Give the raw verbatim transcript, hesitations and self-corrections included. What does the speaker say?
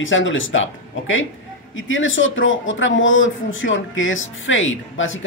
Pisando el stop, ¿ok? Y tienes otro, otro modo de función que es fade, básicamente.